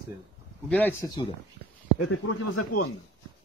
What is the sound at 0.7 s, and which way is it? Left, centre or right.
Speech, centre.